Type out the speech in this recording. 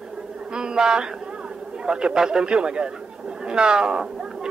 Ma Qualche pasta in più magari? No.